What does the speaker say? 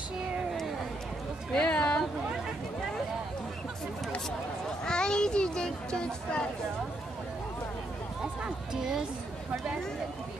Yeah. I need to take toothbrush. That's not juice.